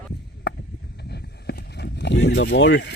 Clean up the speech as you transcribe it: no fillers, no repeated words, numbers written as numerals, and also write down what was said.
இந்த பால்.